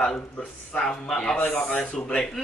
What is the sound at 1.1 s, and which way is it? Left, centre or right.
Speech, centre.